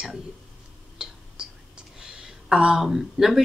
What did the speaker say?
Tell you, don't do it. Number